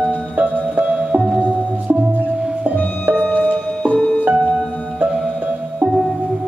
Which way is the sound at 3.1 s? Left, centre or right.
Right.